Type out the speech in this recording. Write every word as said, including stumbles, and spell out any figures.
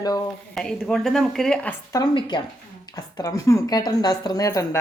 Hello, ഇതുകൊണ്ട് നമുക്കൊരു അസ്ത്രം വിൽക്കാം. അസ്ത്രം കേട്ടിട്ടുണ്ടോ? അസ്ത്രം എന്ന് കേട്ടിട്ടുണ്ടോ?